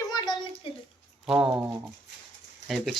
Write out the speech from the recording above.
Model नीट केलं. हो, ह्यापेक्षा.